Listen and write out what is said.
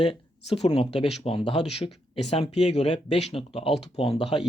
0.5 puan daha düşük, S&P'ye göre 5.6 puan daha iyi.